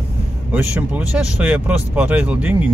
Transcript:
В общем, получается, что я просто потратил деньги.